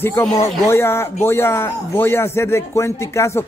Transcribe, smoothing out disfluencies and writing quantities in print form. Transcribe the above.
Así como voy a hacer de cuenta y caso.